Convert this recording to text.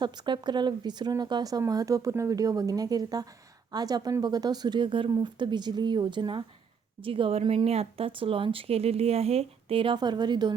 Subscribe करायला विसरू नका असा महत्त्वपूर्ण व्हिडिओ बघण्याकरिता. आज आपण बघत आहोत सूर्यघर मुफ्त बिजली योजना, जी गव्हर्नमेंटने आत्ताच लॉन्च केलेली आहे 13 फरवरी 2.